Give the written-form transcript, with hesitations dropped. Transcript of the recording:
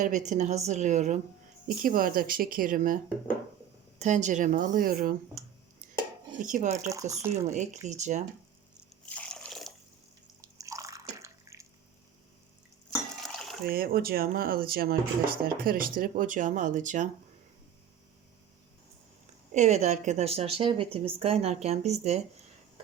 Şerbetini hazırlıyorum. 2 bardak şekerimi tencereme alıyorum. 2 bardak da suyumu ekleyeceğim. Ve ocağıma alacağım arkadaşlar. Karıştırıp ocağıma alacağım. Evet arkadaşlar, şerbetimiz kaynarken biz de